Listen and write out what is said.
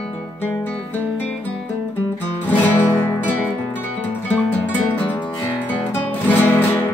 (no speech)